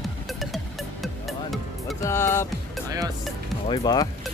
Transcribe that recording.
Yun. What's up? Ayos. Okay ba?